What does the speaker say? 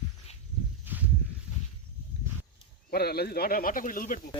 మరి మాట్లాడుకుని పెట్టు.